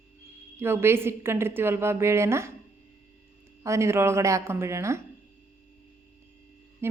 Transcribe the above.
ಇವಾಗ ಬೇಯಿಸಿಟ್ಕೊಂಡಿರ್ತೀವಲ್ವ ಬೇಳೆನ, ಅದನ್ನು ಇದ್ರೊಳಗಡೆ ಹಾಕೊಂಬಿಡೋಣ.